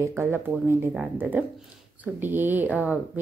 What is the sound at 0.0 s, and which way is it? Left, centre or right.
A woman's voice, right.